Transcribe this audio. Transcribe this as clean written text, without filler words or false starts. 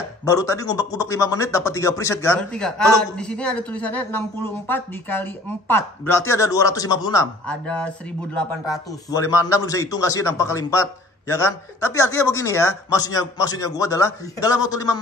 Baru tadi ngubek-ngubek 5 menit dapat 3 preset kan? Baru 3. Kalau di sini ada tulisannya 64 dikali 4. Berarti ada 256. Ada 1800. 256 lu bisa hitung nggak sih 64 kali 4? Ya kan? Tapi artinya begini ya, maksudnya gua adalah dalam waktu 5